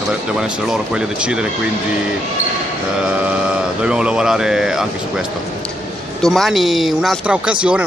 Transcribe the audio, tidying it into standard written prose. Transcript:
Devono essere loro quelli a decidere, quindi dobbiamo lavorare anche su questo. Domani un'altra occasione.